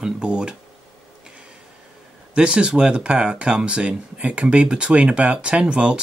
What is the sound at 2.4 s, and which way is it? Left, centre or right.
Speech, centre.